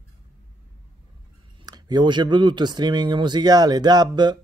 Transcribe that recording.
Via voce Bluetooth, streaming musicale, DAB.